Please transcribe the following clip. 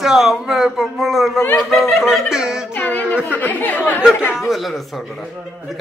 അമ്മ ഇത് നല്ല രസമുണ്ടടാ. ഇത്.